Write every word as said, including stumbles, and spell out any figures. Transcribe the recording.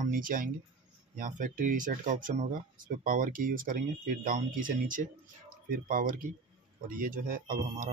हम नीचे आएंगे, यहाँ फैक्ट्री रीसेट का ऑप्शन होगा, इस पर पावर की यूज़ करेंगे, फिर डाउन की से नीचे, फिर पावर की, और ये जो है अब हमारा।